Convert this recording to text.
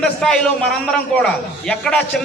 స్థాయిలో మనందరం కూడా ఎక్కడా చిన్న.